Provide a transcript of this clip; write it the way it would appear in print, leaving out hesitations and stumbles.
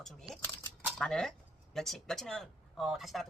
준비. 마늘, 멸치는 다시다가.